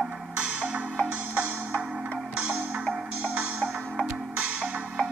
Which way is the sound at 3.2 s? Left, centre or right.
Centre.